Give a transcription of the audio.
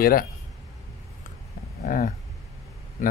Vậy đó.